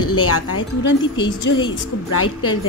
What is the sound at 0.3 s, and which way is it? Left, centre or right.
Speech, left.